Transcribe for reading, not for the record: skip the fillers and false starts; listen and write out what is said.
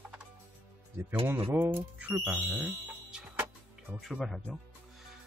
이제 병원으로 출발. 자, 이렇게 하고 출발하죠.